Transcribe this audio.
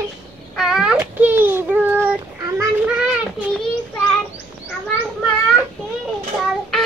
আর কি দূর আমার মাটি স্যার, আমার মাটি স্যার।